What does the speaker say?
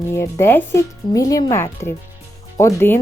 10 мм. 1.